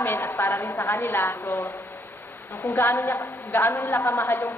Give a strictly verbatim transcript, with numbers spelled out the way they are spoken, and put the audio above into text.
Amin at para rin sa kanila. So, kung gaano niya, gaano nila kamahal yung